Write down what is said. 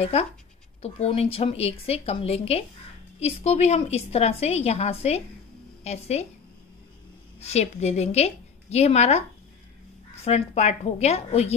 आएगा, तो 0.75 इंच हम एक से कम लेंगे। इसको भी हम इस तरह से यहाँ से ऐसे शेप दे देंगे। ये हमारा फ्रंट पार्ट हो गया और ये।